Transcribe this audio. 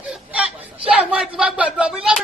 Ṣé ẹ̀ máa ti bá gbàdúrà mi láti.